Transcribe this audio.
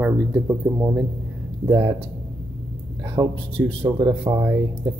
I read the Book of Mormon that helps to solidify the